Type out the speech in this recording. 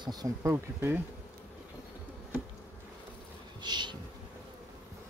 S'en sont pas occupés. Fait chier.